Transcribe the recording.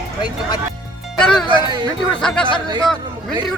ರೈತ. ಮಿಂಟ್ರಿಗುಡಿ ಸರ್ಕಾರ.